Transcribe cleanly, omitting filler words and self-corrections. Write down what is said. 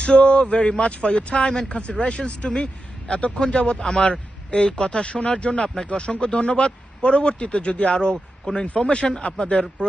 So very much for your time and considerations to me. এতক্ষণ যাবৎ আমার এই কথা শোনার জন্য আপনাকে অসংখ্য ধন্যবাদ। পরবর্তীতে যদি আরও কোনো ইনফরমেশন আপনাদের